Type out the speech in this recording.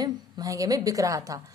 महंगे में बिक रहा था।